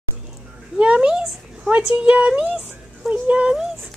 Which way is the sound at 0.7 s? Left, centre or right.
Right.